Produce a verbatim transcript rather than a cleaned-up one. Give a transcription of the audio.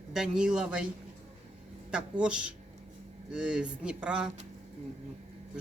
Даніловій, також е, з Дніпра. М,